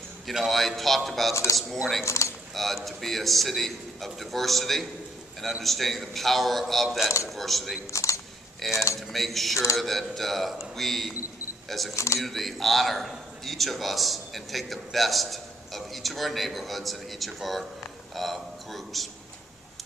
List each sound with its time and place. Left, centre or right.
0.5 s a man's voice: centre
1.3 s speech: left
1.6 s a man's voice: centre
2.0 s speech: left
2.5 s a man's voice: centre
7.9 s speech: left
8.6 s a man's voice: centre
11.9 s speech: left
12.3 s a man's voice: centre